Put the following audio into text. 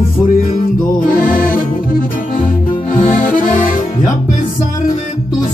Sufriendo. Y a pesar de tus